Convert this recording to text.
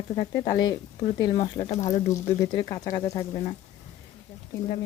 থাকতে থাকতে তাহলে পুরো তেল মশলাটা ভালো ঢুকবে, ভেতরে কাঁচা কাঁচা থাকবে না। কিন্তু আমি।